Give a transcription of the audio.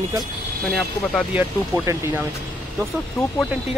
मैंने आपको बता दिया 2 पोर्ट एंटीना में। दोस्तों 2 पोर्ट एंटीना।